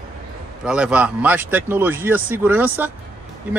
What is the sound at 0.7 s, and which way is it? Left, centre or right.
Speech, centre.